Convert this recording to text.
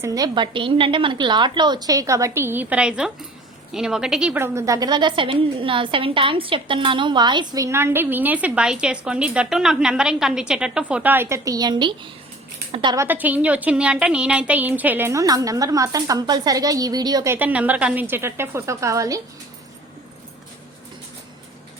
But ఏంటంటే మనకి లాట్లో వచ్చాయి కాబట్టి ఈ ప్రైస్. నేను ఒకటికి ఇప్పుడు దగ్గర దగ్గర 7 టైమ్స్ చెప్తున్నాను. వాయిస్ వినండి, వినేసి బై చేసుకోండి. దట్ నాకు నెంబరింగ్ కనిపించేటట్టు ఫోటో అయితే తీయండి. తర్వాత చేంజ్ వచ్చింది అంటే నేనైతే ఏం చేయలేను. నాకు నెంబర్ మాత్రం కంపల్సరీగా ఈ వీడియోకి అయితే నెంబర్ కనిపించేటట్టే ఫోటో కావాలి.